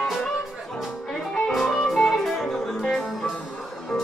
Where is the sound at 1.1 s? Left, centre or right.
Centre.